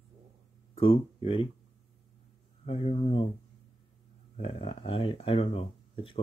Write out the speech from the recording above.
Cool, you ready? I don't know. I don't know. Let's go.